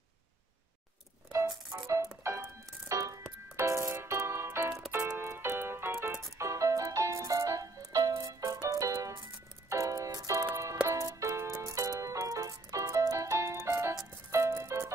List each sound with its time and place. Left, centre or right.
2.3 s music: right